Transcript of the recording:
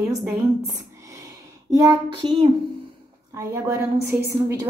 Os dentes. E aqui, aí agora eu não sei se no vídeo.